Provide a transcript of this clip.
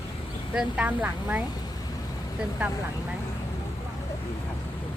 เดินตามหลังไหม เดินตามหลังไหม